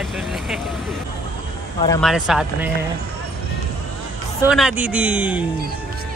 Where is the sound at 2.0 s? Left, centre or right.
Centre.